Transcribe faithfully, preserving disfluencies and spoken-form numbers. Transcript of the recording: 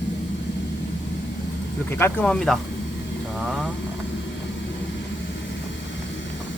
이렇게 깔끔합니다. 자.